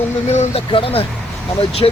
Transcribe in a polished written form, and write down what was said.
உங்கள் மேல் இருந்த கடமை. நம்ம.